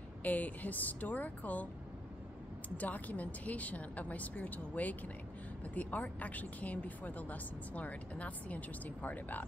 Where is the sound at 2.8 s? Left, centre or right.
Left.